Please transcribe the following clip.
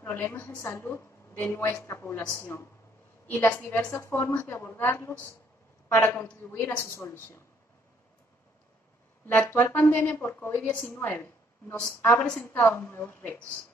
Problemas de salud de nuestra población y las diversas formas de abordarlos para contribuir a su solución. La actual pandemia por COVID-19 nos ha presentado nuevos retos.